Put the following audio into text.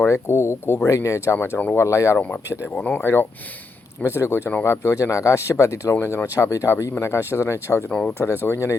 တယ်ကိုကို break နဲ့ကြာမှကျွန်တော်တို့ကလိုက်ရတော့မှာဖြစ်တယ်ပေါ့နော်အဲ့တော့ message ကိုကျွန်တော်ကပြောချင်တာကရှစ်ပတ်တီတစ်လုံးလည်းကျွန်တော်ချပေးထားပြီးမနက်က86ကျွန်တော်တို့ထွက်တယ်ဆိုရင်ညနေ။